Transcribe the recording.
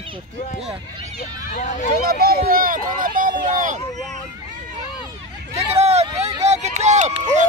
Yeah. Turn that ball around. Turn that ball around. Kick it hard. There you go. Good job.